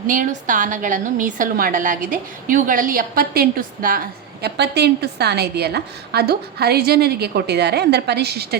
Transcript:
17 ಸ್ಥಾನಗಳನ್ನು ಮೀಸಲು ಮಾಡಲಾಗಿದೆ. ಇವುಗಳಲ್ಲಿ 78 ಸ್ಥಾನ ಇದೆಯಲ್ಲ, ಅದು ಹರಿಜನರಿಗೆ ಕೊಟ್ಟಿದ್ದಾರೆ, ಅಂದರೆ ಪರಿಶಿಷ್ಟ.